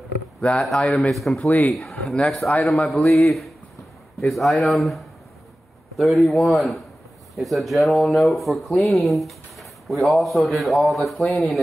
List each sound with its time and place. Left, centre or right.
0.4 s speech: centre
0.7 s speech: centre
1.5 s speech: left
1.8 s a sound: centre
2.2 s speech: centre